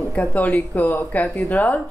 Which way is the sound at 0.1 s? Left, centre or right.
Centre.